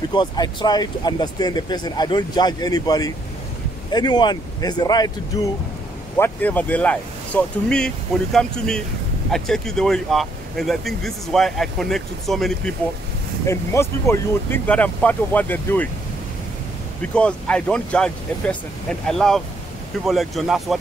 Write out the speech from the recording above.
Because I try to understand the person. I don't judge anybody. Anyone has a right to do whatever they like. So to me, when you come to me, I take you the way you are. And I think this is why I connect with so many people. And most people, you would think that I'm part of what they're doing, because I don't judge a person. And I love people like Jonasi. What